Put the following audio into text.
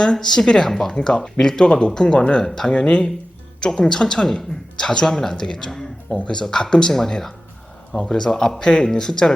10일에 한 번. 그러니까 밀도가 높은 거는 당연히 조금 천천히 자주 하면 안 되겠죠. 그래서 가끔씩만 해라. 그래서 앞에 있는 숫자를